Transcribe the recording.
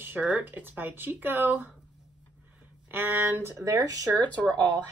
Shirt, it's by Chicco. And their shirts were all